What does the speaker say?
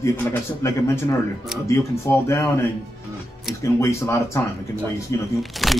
Like I said, like I mentioned earlier, a deal can fall down and it can waste a lot of time. It can waste, you know, it can